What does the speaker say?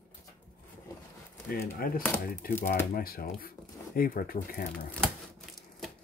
And I decided to buy myself a retro camera.